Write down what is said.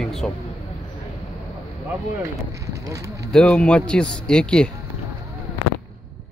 Миң сом. Дэу Матиз 2.